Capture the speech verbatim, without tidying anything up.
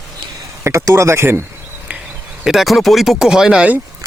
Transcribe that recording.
একটা তোড়া দেখেন, এটা এখনো পরিপক্ক হয় নাই।